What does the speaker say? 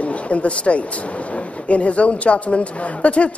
In the state. In his own judgment, the Chief